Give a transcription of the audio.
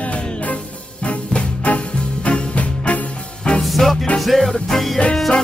Stuck in jail, the DA.